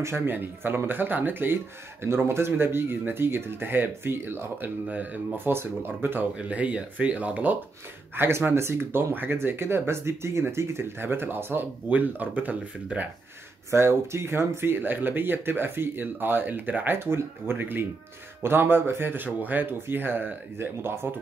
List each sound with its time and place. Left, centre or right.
0.0 s speech: right
4.8 s speech: right
8.2 s speech: right
13.7 s speech: right